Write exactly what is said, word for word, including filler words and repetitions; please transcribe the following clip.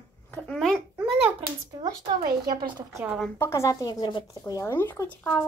Мене, в принципі, влаштовує. Я просто хотіла вам показати, як зробити таку ялиночку цікаву.